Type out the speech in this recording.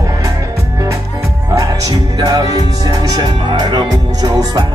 A čím dál víc jsem šel, to můžou spát.